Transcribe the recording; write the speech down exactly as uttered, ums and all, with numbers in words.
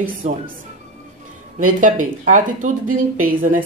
Letra B. A atitude de limpeza.